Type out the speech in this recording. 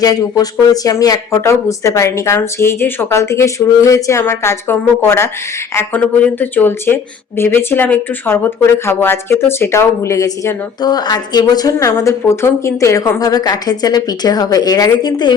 আজ উপোস করেছি আমি এক ফোঁটাও বুঝতে পারিনি, কারণ সেই যে সকাল থেকে শুরু হয়েছে আমার কাজকর্ম করা এখনো পর্যন্ত চলছে। ভেবেছিলাম একটু শরবত করে খাবো, আজকে তো সেটাও ভুলে গেছি জানো তো। আজ এবছর না আমাদের প্রথম কিন্তু এরকম ভাবে কাঠের জালে পিঠে হবে, এর আগে কিন্তু।